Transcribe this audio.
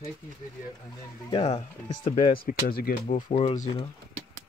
Yeah, it's the best because you get both worlds.